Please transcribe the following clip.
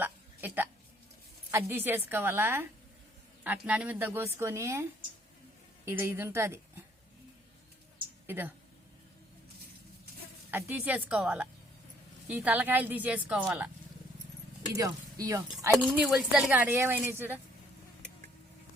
ఇట్ట అది తీసేసుకోవాలా. అటు నడిమిద్ద కోసుకొని ఇది ఉంటుంది, ఇదో అది తీసేసుకోవాలా. ఈ తలకాయలు తీసేసుకోవాలా. ఇదో ఇయ్యో అన్నీ ఒలిచితలుగా ఆడ ఏమైనాయి చూడ.